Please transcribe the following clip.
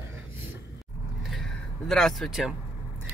Здравствуйте.